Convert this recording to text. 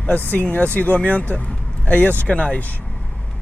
assim assiduamente a esses canais.